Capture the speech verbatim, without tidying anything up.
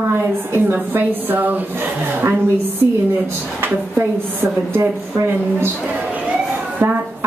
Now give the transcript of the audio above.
Eyes in the face of, and we see in it the face of a dead friend. That.